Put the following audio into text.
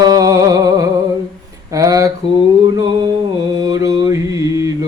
এখনো রহিল।